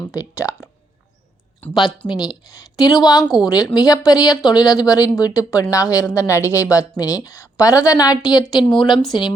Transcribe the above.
பெற்றார். பத்மினி. திருவாங்கூரில் மிகப்பெரிய தொழிலதிபரின் வீட்டு பெண்ணாக இருந்த நடிகை பத்மினி பரதநாட்டியத்தின் மூலம் சினிமா.